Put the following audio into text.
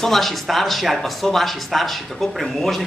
So naši starši ali pa so vaši starši tako premožni?